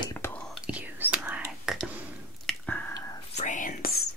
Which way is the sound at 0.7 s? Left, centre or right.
Centre.